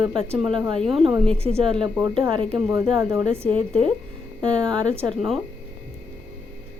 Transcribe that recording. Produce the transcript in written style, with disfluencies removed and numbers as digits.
பச்சை மிளகாயும் நம்ம மிக்ஸி ஜாரில் போட்டு அரைக்கும்போது அதோடு சேர்த்து அரைச்சிடணும்.